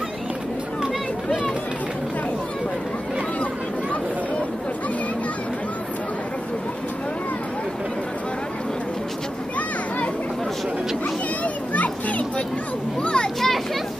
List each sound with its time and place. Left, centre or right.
11.4 s children playing: left
13.0 s children playing: left